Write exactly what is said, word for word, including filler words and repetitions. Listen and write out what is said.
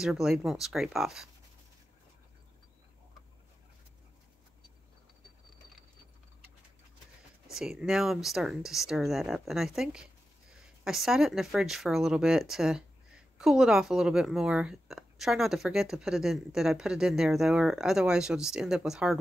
Blade won't scrape off. See, now I'm starting to stir that up, and I think I sat it in the fridge for a little bit to cool it off a little bit more. Try not to forget to put it in, that I put it in there though, or otherwise you'll just end up with hard